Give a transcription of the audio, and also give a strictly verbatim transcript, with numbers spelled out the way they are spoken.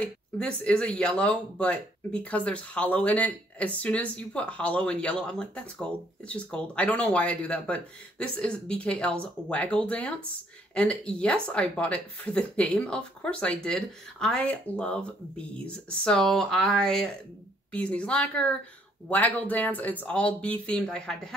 This is a yellow, but because there's hollow in it, as soon as you put hollow and yellow, I'm like, that's gold. It's just gold. I don't know why I do that, but this is B K L's Waggle Dance. And yes, I bought it for the name. Of course I did. I love bees. So I, Bee's Knees Lacquer, Waggle Dance, it's all bee themed. I had to have.